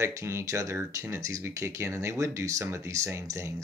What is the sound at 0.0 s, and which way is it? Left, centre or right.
Speech, right.